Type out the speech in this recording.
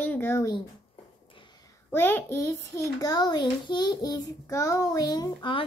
Going. Where is he going? He is going on.